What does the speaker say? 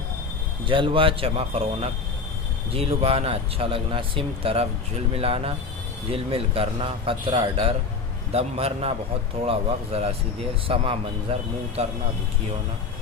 जलवा चमक रौनक, जी लुभाना अच्छा लगना, सिम तरफ झिलमिलाना झिलमिल करना, ख़तरा डर, दम भरना बहुत थोड़ा वक्त ज़रा सी देर, समा मंज़र, मुँह उतरना दुखी होना।